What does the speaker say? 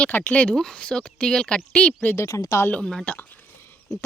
కట్టలేదు. సో తీగలు కట్టి ఇప్పుడు ఇట్లాంటి తాళ్ళు అన్నమాట.